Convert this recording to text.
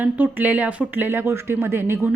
तुटलेल्या फुटलेल्या गोष्टीमध्ये निघून.